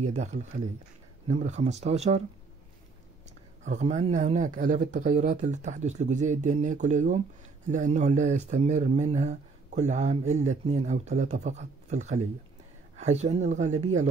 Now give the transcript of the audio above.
داخل الخلية. نمرة 15، رغم أن هناك آلاف التغيرات التي تحدث لجزيء DNA كل يوم، إلا أنه لا يستمر منها كل عام إلا 2 أو 3 فقط في الخلية، حيث أن الغالبية.